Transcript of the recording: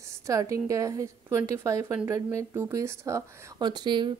Starting है 2500 में 2 piece था और 3।